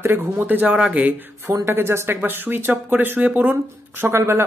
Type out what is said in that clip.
রাত্রে ঘুমোতে যাওয়ার আগে ফোনটাকে জাস্ট একবার সুইচ অফ করে শুয়ে পড়ুন। সকালবেলা।